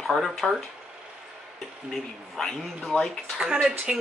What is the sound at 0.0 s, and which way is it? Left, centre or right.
Speech, centre.